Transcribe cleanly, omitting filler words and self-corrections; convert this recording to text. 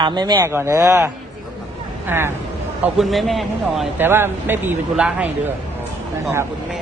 แม่แม่ๆก่อนเด้อ ขอบคุณแม่แม่ๆให้หน่อย แต่ว่าแม่บีเป็นธุระให้เด้อ นะครับ ขอบคุณแม่